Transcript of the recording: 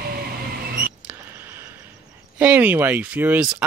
Anyway, viewers,